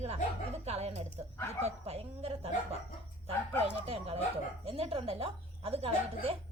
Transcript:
ഇത് കളയണെടുത്ത്. ഇതിപ്പോൾ ഭയങ്കര തണുപ്പാണ്. തണുപ്പ് കഴിഞ്ഞിട്ടേ ഞാൻ കളയത്തുള്ളൂ. എന്നിട്ടുണ്ടല്ലോ അത് കളഞ്ഞിട്ട്.